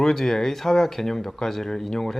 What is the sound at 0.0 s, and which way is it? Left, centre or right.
Speech, centre.